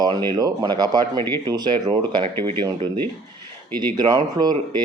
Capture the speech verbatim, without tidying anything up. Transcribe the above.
కాలనీలో మనకు అపార్ట్మెంట్కి two side road connectivity ఉంటుంది. ఇది గ్రౌండ్ ఫ్లోర్.